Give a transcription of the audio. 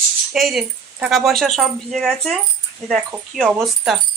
এই যে টাকা পয়সা সব ভিজে গেছে, এই দেখো কি অবস্থা।